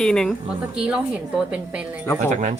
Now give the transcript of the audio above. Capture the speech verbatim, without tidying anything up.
ทีหนึ่ง เพราะตะกี้เราเห็นตัวเป็นๆเลยนะ แล้ว หลังจากนั้น